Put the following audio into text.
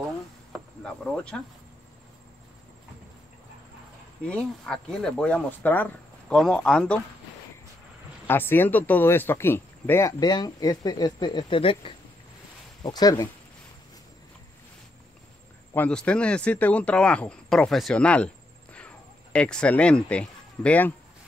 Con la brocha. Y aquí les voy a mostrar cómo ando haciendo todo esto aquí. Vean este deck. Observen. Cuando usted necesite un trabajo profesional, excelente, vean.